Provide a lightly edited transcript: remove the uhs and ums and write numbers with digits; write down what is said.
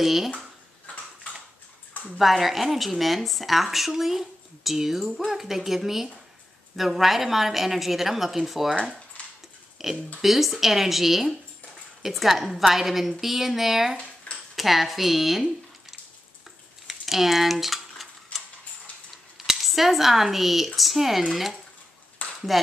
VitaEnergy Mints actually do work. They give me the right amount of energy that I'm looking for. It boosts energy. It's got vitamin B in there, caffeine, and says on the tin that